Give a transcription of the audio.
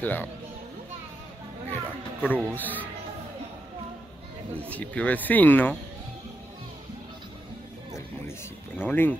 La Veracruz, municipio vecino del municipio de Nahulinco.